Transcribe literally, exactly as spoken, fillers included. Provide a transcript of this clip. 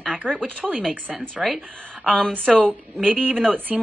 Accurate, which totally makes sense, right? Um, so maybe even though it seemed